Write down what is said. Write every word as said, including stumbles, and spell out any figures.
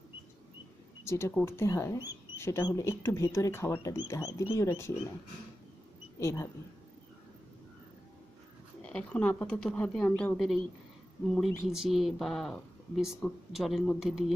যেটা করতে হয় সেটা হলো একটু ভেতরে খাবারটা দিতে হয়, দিলেই ওরা খেয়ে নেয় এভাবে। এখন আপাততভাবে আমরা ওদের এই মুড়ি ভিজিয়ে বা বিস্কুট জলের মধ্যে দিয়ে।